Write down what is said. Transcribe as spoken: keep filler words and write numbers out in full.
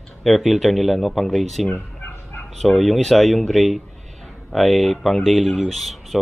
air filter nila, no, pang racing. So yung isa, yung gray, ay pang daily use. So